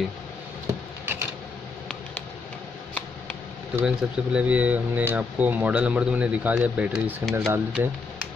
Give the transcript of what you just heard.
तो फ्रेंड्स सबसे पहले अभी हमने आपको मॉडल नंबर तो मैंने दिखा दिया, बैटरी इसके अंदर डाल देते हैं।